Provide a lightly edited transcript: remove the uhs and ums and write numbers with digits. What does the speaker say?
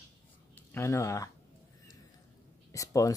Ano sponsor.